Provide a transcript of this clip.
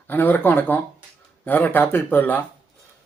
அனைவருக்கும் வணக்கம். நேராக டாபிக் போயிடலாம்.